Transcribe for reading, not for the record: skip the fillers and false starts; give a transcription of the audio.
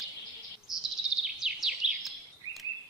(no speech)